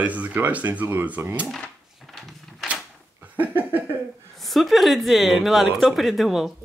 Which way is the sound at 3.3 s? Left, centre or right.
Right.